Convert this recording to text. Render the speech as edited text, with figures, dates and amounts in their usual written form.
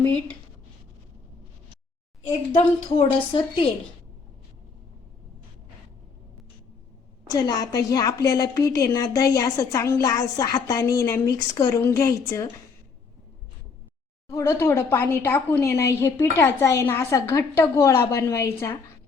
मीठ, एकदम थोडंसं तेल. चला आता हे आपल्याला पीठ आहे ना दही असं चांगलं असं हाताने ना मिक्स करून घ्यायचं. थोडं थोडं पाणी टाकून आहे ना हे पिठाचा आहे ना असा घट्ट गोळा बनवायचा.